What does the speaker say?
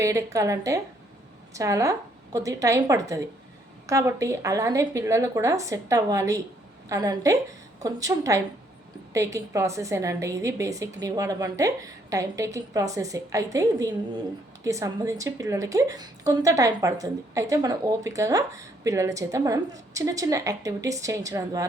వేడెక్కాలంటే చాలా కొద్ది టైం పడుతుంది. కాబట్టి అలానే పిల్లలు కూడా సెట్ అవ్వాలి అని అంటే కొంచెం టైం టేకింగ్ ప్రాసెసేనండి ఇది. బేసిక్ని ఇవ్వడం అంటే టైం టేకింగ్ ప్రాసెసే. అయితే దీనికి సంబంధించి పిల్లలకి కొంత టైం పడుతుంది. అయితే మనం ఓపికగా పిల్లల చేత మనం చిన్న చిన్న యాక్టివిటీస్ చేయించడం ద్వారా.